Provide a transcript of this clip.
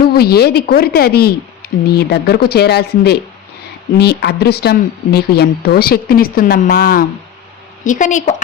నువ్వు ఏది కోరితే అది నీ దగ్గరకు చేరాల్సిందే. నీ అదృష్టం నీకు ఎంతో శక్తినిస్తుందమ్మా. ఇక నీకు.